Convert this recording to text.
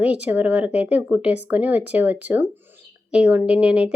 ఈ చివరి వరకు అయితే కుట్టేసుకొని వచ్చేవచ్చు. ఇగోండి నేనైతే.